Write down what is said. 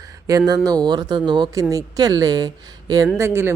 എന്നെന്ന് ഓർത്ത് നോക്കി നിൽക്കല്ലേ. എന്തെങ്കിലും.